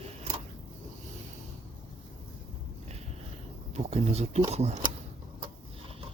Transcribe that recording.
Поки не затухла.